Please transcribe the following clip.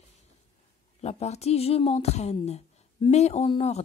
La partie je m'entraîne. Mets en ordre.